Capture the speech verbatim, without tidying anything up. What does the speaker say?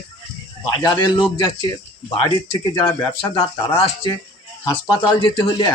বাজারের লোক যাচ্ছে, বাইরের থেকে যারা ব্যবসাদার তারা আসছে, হাসপাতাল যেতে হলে।